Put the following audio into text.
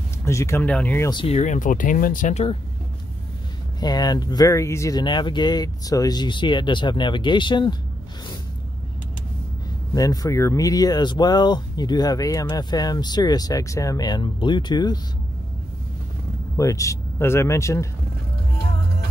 As you come down here, you'll see your infotainment center, and very easy to navigate. So as you see, it does have navigation. Then for your media as well, you do have AM, FM, Sirius XM, and Bluetooth, which, as I mentioned,